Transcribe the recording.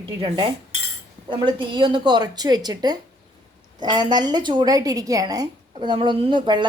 ഇട്ടിട്ടുണ്ടേ. നമ്മൾ തീയൊന്ന് കുറച്ച് വെച്ചിട്ട് നല്ല ചൂടായിട്ടിരിക്കുകയാണ്. അപ്പോൾ നമ്മളൊന്ന് വെള്ളം.